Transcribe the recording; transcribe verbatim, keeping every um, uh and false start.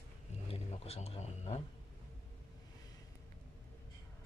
Ini lima nol nol enam.